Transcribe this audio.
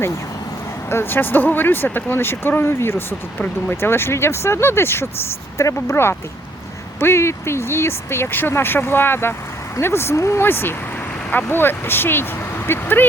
Зараз договорюся, так вони ще коронавірусу тут придумають. Але ж людям все одно десь що треба брати. Пити, їсти, якщо наша влада не в змозі або ще й підтримує.